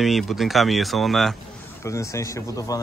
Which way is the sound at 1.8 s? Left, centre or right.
Centre.